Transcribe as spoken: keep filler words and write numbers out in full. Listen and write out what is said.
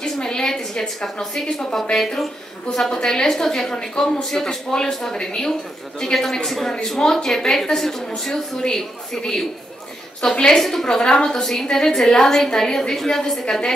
Μελέτης για τις καπνοθήκες Παπαπέτρου, που θα αποτελέσει το διαχρονικό μουσείο της πόλεως του Αγρινίου και για τον εξυγχρονισμό και επέκταση του Μουσείου Θηρίου. Στο πλαίσιο του προγράμματος Interreg Ελλάδα-Ιταλία δύο χιλιάδες δεκατέσσερα.